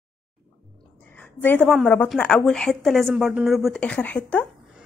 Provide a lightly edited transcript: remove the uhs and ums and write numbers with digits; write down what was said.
زي طبعا ما ربطنا أول حتة لازم برضو نربط آخر حتة.